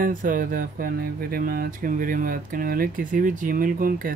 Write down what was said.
स्वागत है आपका नए वीडियो में। आज के वीडियो में बात करने वाले किसी भी जीमेल को हम कैसे।